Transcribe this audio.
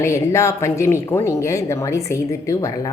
எல்லா பஞ்சமிக்கும் நீங்கள் இந்த மாதிரி செய்துட்டு வரலாம்.